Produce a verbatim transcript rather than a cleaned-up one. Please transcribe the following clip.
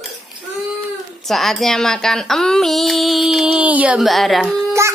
Saatnya makan mie ya, Mbak Ara.